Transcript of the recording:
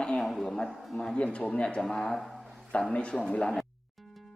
แอ่วหรือมาเยี่ยมชมเนี่ยจะมาตันในช่วงเวลาไหน